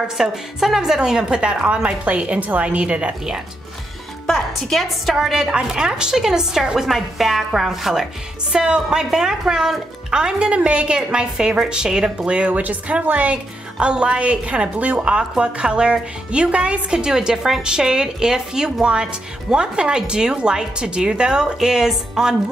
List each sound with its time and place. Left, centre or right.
0.2 s a woman's voice: centre; by 3.2 s right
4.6 s a woman's voice: centre
8.5 s a woman's voice: right